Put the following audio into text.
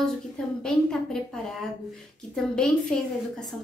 Que também está preparado, que também fez a educação.